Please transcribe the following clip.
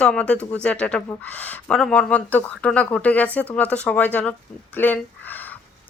তো আমাদের গুজরাটে একটা মানে মর্মান্তিক ঘটনা ঘটে গেছে, তোমরা তো সবাই জানো। প্লেন।